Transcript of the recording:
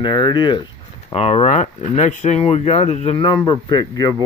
There it is. All right, the next thing we got is a number pick giveaway.